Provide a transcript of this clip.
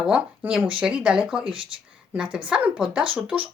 Nie musieli daleko iść. Na tym samym poddaszu tuż